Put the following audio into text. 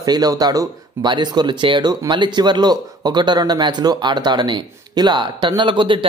Fail అవుతాడు, భారీ స్కోర్లు చేయడు, మళ్ళీ చివర్లో 1-2 మ్యాచ్లు ఆడతాడని. ఇలా టన్నుల కొద్ది.